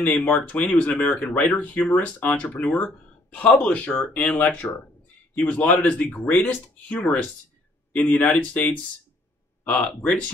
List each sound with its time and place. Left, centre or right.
0.0 s speech: left